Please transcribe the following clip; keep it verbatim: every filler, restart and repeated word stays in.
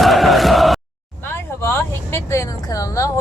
Merhaba, Hikmet Dayı'nın kanalına.